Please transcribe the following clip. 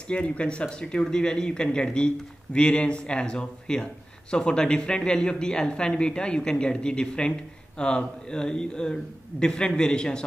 Square. You can substitute the value, you can get the variance as of here. So for the different value of the alpha and beta, you can get the different variations.